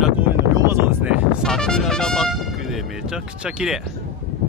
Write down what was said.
公園の龍馬像ですね。桜がバックでめちゃくちゃ綺麗。